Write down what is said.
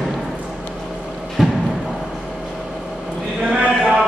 Tutti e mezzo.